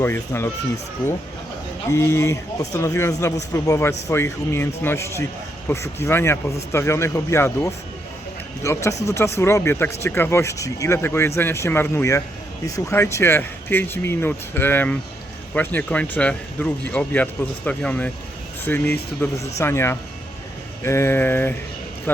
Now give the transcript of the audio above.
Jest na lotnisku i postanowiłem znowu spróbować swoich umiejętności poszukiwania pozostawionych obiadów. I od czasu do czasu robię tak z ciekawości, ile tego jedzenia się marnuje. I słuchajcie, 5 minut, właśnie kończę drugi obiad pozostawiony przy miejscu do wyrzucania.